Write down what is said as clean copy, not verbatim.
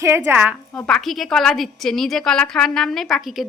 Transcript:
খেয়ে যা। ও পাখিকে কলা দিচ্ছে, নিজে কলা খাওয়ার নাম নেই, পাখিকে।